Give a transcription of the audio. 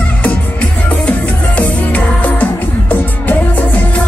Pero se hace.